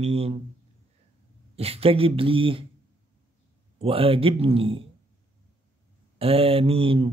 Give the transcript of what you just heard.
استجب لي وآجبني. آمين.